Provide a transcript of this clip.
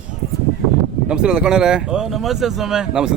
ನಮಸ್ಕಾರ ಲಕ್ಷ್ಮಣರೇ. ಓ, ನಮಸ್ತೆ ಸ್ವಾಮಿ. ನಮ್ಮ.